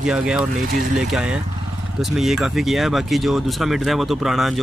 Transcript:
किया गया और नई चीज़ लेके आए हैं, तो इसमें ये काफ़ी किया है। बाकी जो दूसरा मीटर है वो तो पुराना जो।